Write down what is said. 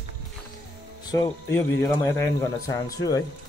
So यो भिडियोलाई म यता एन्ड गर्न चाहन्छु है।